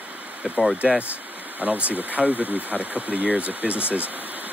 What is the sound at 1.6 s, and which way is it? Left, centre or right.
Speech, right.